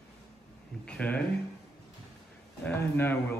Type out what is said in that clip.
Okay, and now we'll